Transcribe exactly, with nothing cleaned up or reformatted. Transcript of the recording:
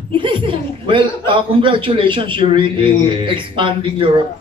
Well, uh, congratulations, you're really Yeah. expanding your